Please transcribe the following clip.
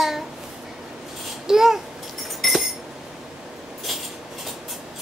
Yeah.